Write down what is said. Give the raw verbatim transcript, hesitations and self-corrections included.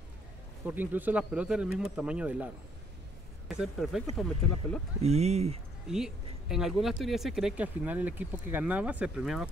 Porque incluso las pelotas eran del mismo tamaño del aro. Es perfecto para meter la pelota. Y... Y en algunas teorías se cree que al final el equipo que ganaba se premiaba.